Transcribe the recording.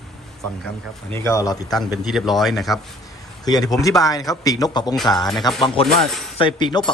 ฟังครับอันนี้ก็เราติดตั้งเป็นที่เรียบร้อยนะครับ คืออย่างที่ผมอธิบายนะครับปีกนกปรับองศานะครับ บางคนว่าใส่ปีกนกปรับ